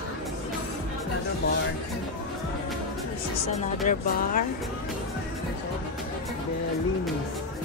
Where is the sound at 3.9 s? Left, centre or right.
Left.